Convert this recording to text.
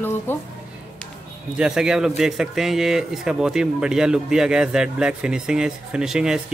लोगों को। जैसा कि आप लोग देख सकते हैं, ये इसका बहुत ही बढ़िया लुक दिया गया है, Z black finishing है इसकी।